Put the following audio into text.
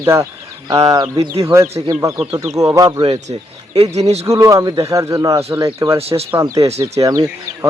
বৃদ্ধি হয়েছে কিংবা কতটুকু অভাব রয়েছে, এই জিনিসগুলো আমি দেখার জন্য আসলে একেবারে শেষ প্রান্তে এসেছি। আমি।